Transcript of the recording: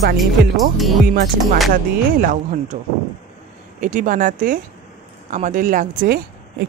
বানিয়ে ফেলবো রুই মাছের মাথা দিয়ে লাউ ঘন্ট। এটি বানাতে আমাদের লাগছে।